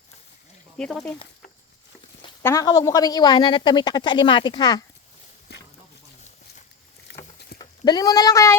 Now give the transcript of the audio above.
Dito kasi. Tanga ka, wag mo kaming iwanan at kami takot sa alimatik ha. Dalhin mo na lang kaya.